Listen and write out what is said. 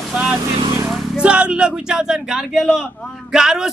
सगलो खुशाल जावन घार गेलो. घार.